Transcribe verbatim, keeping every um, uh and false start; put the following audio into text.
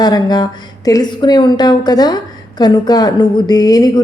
ఆధారంగా తెలుసుకునే ఉంటావు కదా. కనుక నువ్వు దేని.